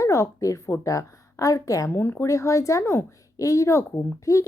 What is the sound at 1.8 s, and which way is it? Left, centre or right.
Speech, left.